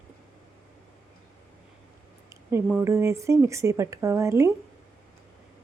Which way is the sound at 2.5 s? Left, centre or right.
Centre.